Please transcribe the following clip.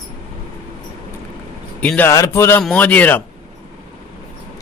இந்த அற்புத மோதிரம்.